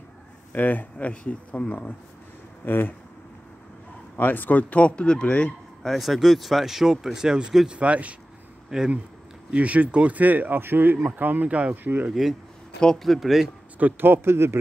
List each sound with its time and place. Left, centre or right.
0.5 s speech: left
2.6 s speech: left
4.2 s speech: left
5.8 s speech: centre
7.8 s speech: right
8.6 s speech: centre
9.5 s speech: right
10.6 s speech: right
11.7 s speech: right
12.1 s speech: centre
12.8 s speech: centre
13.7 s speech: right